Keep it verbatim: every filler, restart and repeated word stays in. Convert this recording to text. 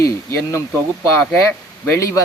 என்னும் தொகுப்பாக வெளிவந்த.